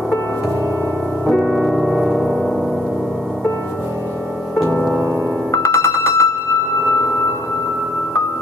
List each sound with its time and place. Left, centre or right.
1.2 s piano: centre
5.5 s music: left